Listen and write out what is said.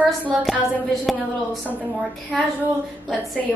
First look, I was envisioning a little something more casual, let's say